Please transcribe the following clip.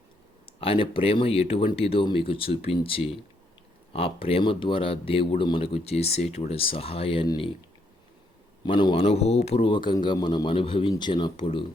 ఆయన ప్రేమ ఎటువంటిదో మీకు చూపించి, ఆ ప్రేమ ద్వారా దేవుడు మనకు చేసేటువంటి సహాయాన్ని మనం అనుభవపూర్వకంగా మనం అనుభవించినప్పుడు.